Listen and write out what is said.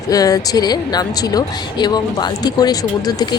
ছেড়ে নামছিল এবং বালতি করে সমুদ্র থেকে।